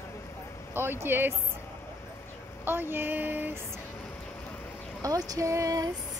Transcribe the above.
Oh yes. Oh yes. Oh yes.